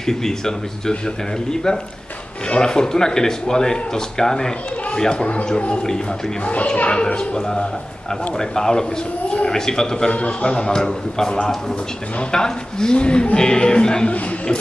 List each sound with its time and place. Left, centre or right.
0.0 s speech: centre
6.4 s a child's voice: left